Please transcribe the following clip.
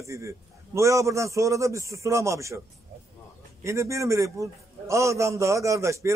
Idi. Noyabrdan sonra da biz su sulamamışıq. İndi bilmirik bu Ağdamda qardaş belə.